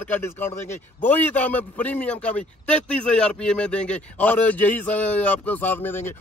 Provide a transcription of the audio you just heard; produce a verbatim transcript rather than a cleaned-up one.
का डिस्काउंट देंगे, वही दाम प्रीमियम का भी तैतीस हजार रुपये में देंगे और यही सब आपको साथ में देंगे।